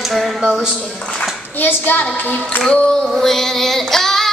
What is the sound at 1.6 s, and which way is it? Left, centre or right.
Singing, left.